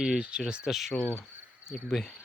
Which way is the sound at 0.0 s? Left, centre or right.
Centre.